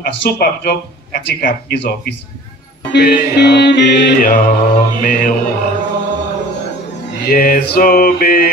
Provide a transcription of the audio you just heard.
A superb job katika hizo ofisi. Yesu.